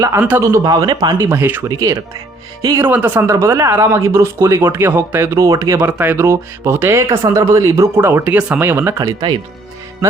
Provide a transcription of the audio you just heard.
ಅಂಥದ್ದೊಂದು ಭಾವನೆ ಪಾಂಡಿ ಮಹೇಶ್ವರಿಗೆ ಇರುತ್ತೆ. ಹೀಗಿರುವಂಥ ಸಂದರ್ಭದಲ್ಲಿ ಆರಾಮಾಗಿ ಇಬ್ಬರು ಸ್ಕೂಲಿಗೆ ಒಟ್ಟಿಗೆ ಹೋಗ್ತಾ ಇದ್ರು, ಒಟ್ಟಿಗೆ ಬರ್ತಾ ಇದ್ರು. ಬಹುತೇಕ ಸಂದರ್ಭದಲ್ಲಿ ಇಬ್ಬರು ಕೂಡ ಒಟ್ಟಿಗೆ ಸಮಯವನ್ನು ಕಳೀತಾ ಇದ್ರು.